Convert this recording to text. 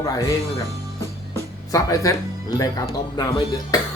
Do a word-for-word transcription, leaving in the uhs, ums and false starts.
ปลาแห้งนะครับ ซับไอเซ็ตและกาต้มน้ำไม่เดือด